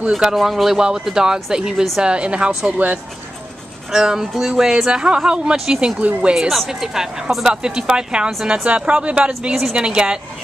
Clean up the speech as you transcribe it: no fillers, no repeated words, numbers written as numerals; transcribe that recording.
Blue got along really well with the dogs that he was in the household with. Blue weighs, how much do you think Blue weighs? About 55 pounds. Probably about 55 pounds, and that's probably about as big as he's going to get.